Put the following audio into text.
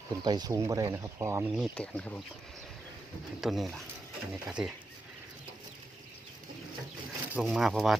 ขึ้นไปสูงบ่ได้นะครับเพราะว่ามันมีแตนครับผม เป็นต้นนี้ล่ะอันนี้ก็สิ ลงมาเพราะว่า